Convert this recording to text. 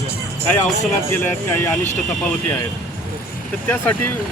काही अवसनात गेल्या आहेत, काही अनिष्ट तफावती आहेत, तर त्यासाठी.